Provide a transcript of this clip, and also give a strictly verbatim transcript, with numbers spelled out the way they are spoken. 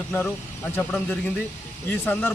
చెప్పినారు అని చెప్పడం జరిగింది. ఈ సందర్భ.